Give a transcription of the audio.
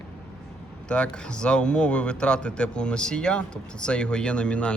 Так, за умови витрати теплоносія, тобто це його є номінальна.